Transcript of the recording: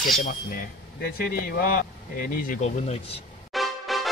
けてますね。で、チェリーは、25分の1。